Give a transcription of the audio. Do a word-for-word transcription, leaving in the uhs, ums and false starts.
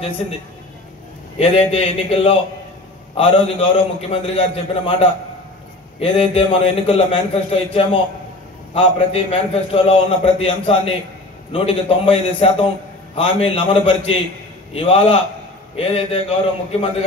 చేసింది. ఏదైతే ఎన్నికల్లో ఆ రోజు గౌరవ ముఖ్యమంత్రి గారు చెప్పిన మాట, ఏదైతే మనం ఎన్నికల్లో మేనిఫెస్టో ఇచ్చామో ఆ ప్రతి మేనిఫెస్టోలో ఉన్న ప్రతి అంశాన్ని నూటికి తొంభై ఐదు శాతం హామీలను అమలుపరిచి ఇవాళ ఏదైతే గౌరవ ముఖ్యమంత్రి.